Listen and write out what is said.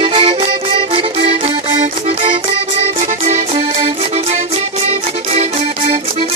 (no speech)